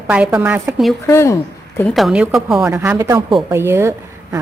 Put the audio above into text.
ไปประมาณสักนิ้วครึ่งถึง2 นิ้วก็พอนะคะ ไม่ต้องผูกไปเยอะ